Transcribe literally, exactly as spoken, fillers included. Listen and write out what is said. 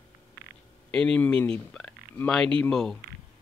Any, mini, mighty mo.